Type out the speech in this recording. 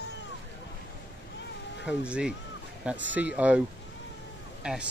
Così. That's C-O-S.